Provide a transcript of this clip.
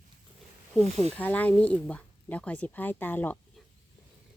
คุมผึ่งคาไล่มีอีกบ่เดี๋ยวข่อยสิพายตาเลาะ